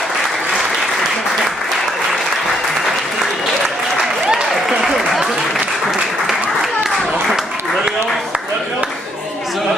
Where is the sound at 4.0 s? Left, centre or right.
Centre.